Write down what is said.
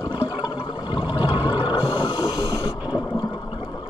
(no speech)